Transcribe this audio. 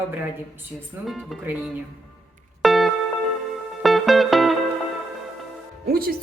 Обрядів, що існують в Україні. Участь.